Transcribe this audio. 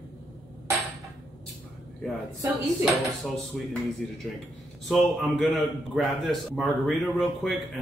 Yeah, it's so easy. So sweet and easy to drink. So I'm gonna grab this margarita real quick.